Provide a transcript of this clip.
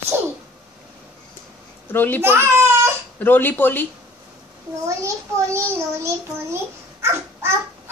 Roly poly, roly poly. Roly poly, roly poly, up up.